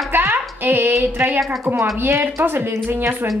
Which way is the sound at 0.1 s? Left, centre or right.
Right.